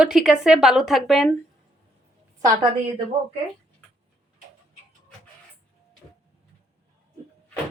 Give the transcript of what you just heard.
ঠিক আছে, ভালো থাকবেন। চাটা দিয়ে দেবো ওকে।